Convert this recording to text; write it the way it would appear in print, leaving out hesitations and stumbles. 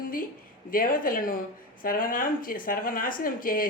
దేవతలను సర్వనాశనం.